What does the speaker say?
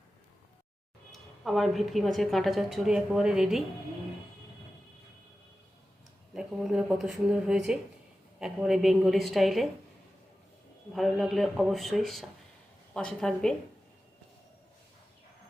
আমার ভেটকি মাছের কাঁটা চচ্চড়ি একেবারে রেডি। দেখো বন্ধুরা, কত সুন্দর হয়েছে, একেবারে বেঙ্গলি স্টাইলে। ভালো লাগলে অবশ্যই পাশে থাকবে।